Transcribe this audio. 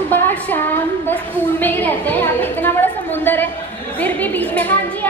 सुबह शाम बस पूल में ही रहते हैं। यहाँ पे इतना बड़ा समुंदर है, फिर भी बीच में। हाँ जी।